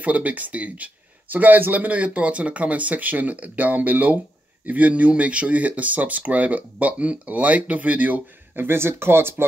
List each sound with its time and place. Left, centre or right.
0.0 s speech: right
8.6 s speech: right